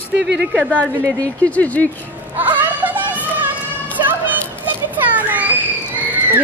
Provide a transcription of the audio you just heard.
Üçte biri kadar bile değil, küçücük. Arkadaşlar çok renkli bir tane.